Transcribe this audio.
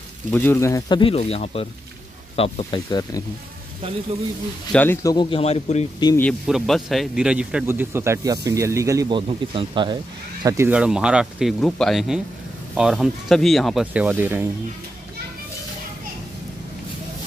बुजुर्ग हैं, सभी लोग यहाँ पर साफ सफाई कर रहे हैं। 40 लोगों की हमारी पूरी टीम, ये पूरा बस है, the registered Buddhist Society of India, legally बौद्धों की संस्था है। छत्तीसगढ़ और महाराष्ट्र के ग्रुप आए हैं और हम सभी यहाँ पर सेवा दे रहे हैं।